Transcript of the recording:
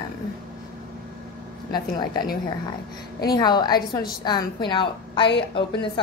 Nothing like that new hair high. Anyhow, I just want to point out, I opened this up.